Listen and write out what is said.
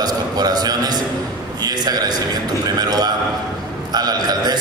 Las corporaciones, y ese agradecimiento primero va a la alcaldesa.